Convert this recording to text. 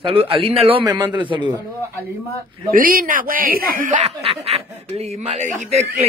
Salud. A Lina Lome, mándale saludos. Saludos a Lima López. Lina, güey. Lima, le dijiste.